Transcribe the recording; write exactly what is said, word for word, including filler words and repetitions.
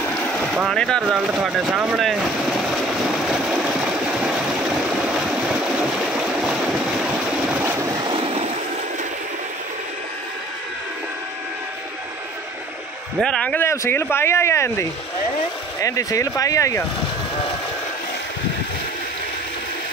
पानी का रिजल्ट थोड़े सामने। मैं रंग दे सील पाई आई है इंदी इंदी सील पाई आई आ।